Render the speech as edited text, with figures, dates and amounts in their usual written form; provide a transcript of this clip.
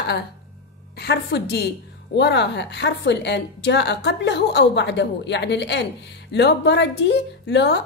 حرف ال D وراها حرف ال N، جاء قبله أو بعده، يعني ال N لو برا D لو.